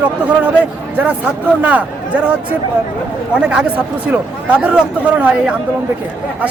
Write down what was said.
রক্তক্ষরণ হবে, যারা ছাত্র না, যারা হচ্ছে অনেক আগে ছাত্র ছিল, তাদেরও রক্তক্ষরণ হয় এই আন্দোলন দেখে।